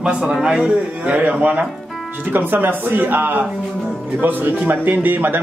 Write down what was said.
Masa na ngai ya yo yango wana. Je dis comme ça merci à le boss Ricky Matende, madame.